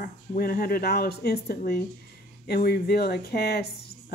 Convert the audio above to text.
Win $100 instantly and reveal a cash